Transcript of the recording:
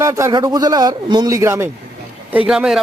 চারঘাট উপজেলার মংলি গ্রামে। এই গ্রামের।